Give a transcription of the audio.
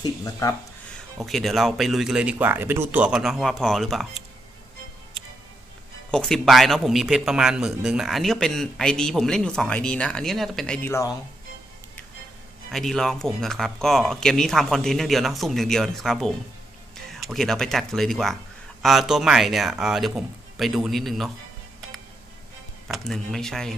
10นะครับ โอเค เดี๋ยวเราไปลุยกันเลยดีกว่า เดี๋ยวไปดูตั๋วก่อนเนาะว่าพอหรือเปล่า 60ใบเนาะผมมีเพชรประมาณ10,000นะ อันนี้ก็เป็น ID ผมเล่นอยู่2 ID นะ อันนี้น่าจะเป็น ID รอง ID รองผมนะครับ ก็เกมนี้ทำคอนเทนต์อย่างเดียวนะสุ่มอย่างเดียวนะครับผม โอเค เราไปจัดกันเลยดีกว่าตัวใหม่เนี่ยเดี๋ยวผมไปดูนิดนึงเนาะแป๊บหนึ่งไม่ใช่